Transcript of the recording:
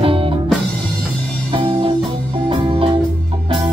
(no speech)